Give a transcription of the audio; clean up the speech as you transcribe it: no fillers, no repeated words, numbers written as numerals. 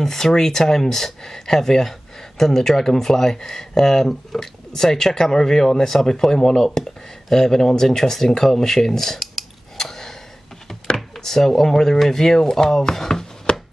Three times heavier than the Dragonfly. So check out my review on this. I'll be putting one up if anyone's interested in coil machines. So on with the review of